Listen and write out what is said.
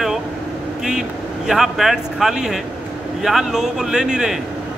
हो कि यहाँ बेड्स खाली हैं, यहाँ लोगों को ले नहीं रहे हैं।